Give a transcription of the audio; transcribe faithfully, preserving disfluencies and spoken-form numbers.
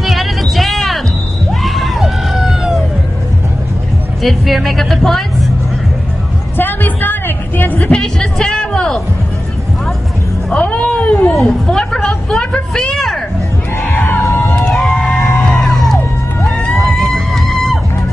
The end of the jam. Did Fear make up the points? Tell me, Sonic, the anticipation is terrible. Oh, four for Hope, four for Fear.